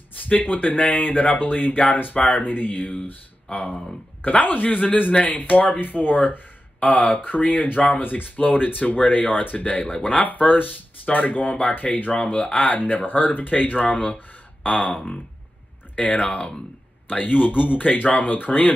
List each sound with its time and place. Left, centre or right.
0.2 s speech: left
2.5 s speech: left
9.7 s speech: left
16.0 s speech: left
17.1 s speech: left